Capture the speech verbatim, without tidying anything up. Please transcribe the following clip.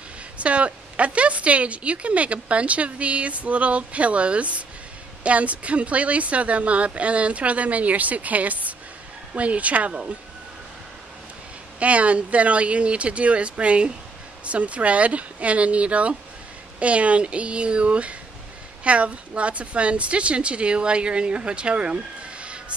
So at this stage, you can make a bunch of these little pillows and completely sew them up and then throw them in your suitcase when you travel. And then all you need to do is bring some thread and a needle, and you have lots of fun stitching to do while you're in your hotel room.